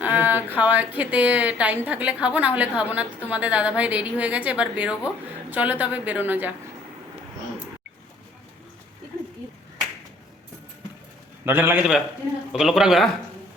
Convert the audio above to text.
খাওয়া খেতে টাইম থাকলে খাবো, না হলে খাবো না। তো তোমাদের দাদাভাই রেডি হয়ে গেছে, এবার বেরোবো। চলো তবে বেরোনো যাক। দরজাটা লাগিয়ে দেবে, ওকে লক্ষ্য রাখবে। হ্যাঁ।